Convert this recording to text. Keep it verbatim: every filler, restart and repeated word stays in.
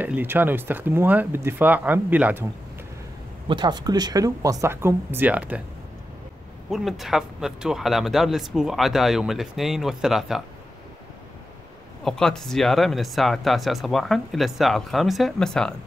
اللي كانوا يستخدموها بالدفاع عن بلادهم. متحف كلش حلو وانصحكم بزيارته. والمتحف مفتوح على مدار الأسبوع عدا يوم الاثنين والثلاثاء. أوقات الزيارة من الساعة التاسعة صباحا إلى الساعة الخامسة مساء.